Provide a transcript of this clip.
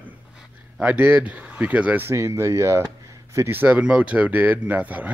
I did because I seen the 57 Moto did, and I thought,